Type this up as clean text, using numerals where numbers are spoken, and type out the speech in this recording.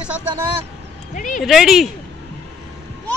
सबजना रेडी।